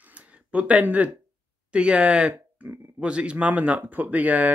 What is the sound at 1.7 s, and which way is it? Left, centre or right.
Speech, centre.